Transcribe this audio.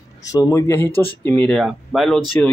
Son muy viejitos y mire, va el óxido.